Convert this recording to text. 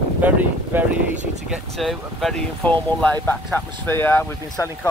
Very, very easy to get to, a very informal, laid-back atmosphere. We've been selling cars.